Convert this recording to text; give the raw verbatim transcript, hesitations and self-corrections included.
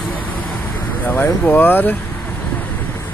Já vai embora.